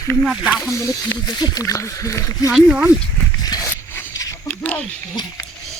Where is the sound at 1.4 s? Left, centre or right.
Left.